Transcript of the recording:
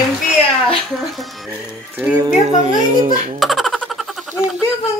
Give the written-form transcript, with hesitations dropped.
Mimpi ya? Mimpi apa enggak ini, Pak? Mimpi apa?